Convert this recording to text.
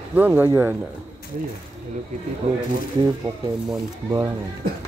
Belum gak ya enak. Iya, Hello Kitty, Hello Kitty, Pokemon sembarang.